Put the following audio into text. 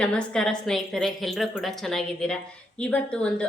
ನಮಸ್ಕಾರ ಸ್ನೇಹಿತರೆ, ಎಲ್ಲರೂ ಕೂಡ ಚೆನ್ನಾಗಿದ್ದೀರಾ? ಇವತ್ತು ಒಂದು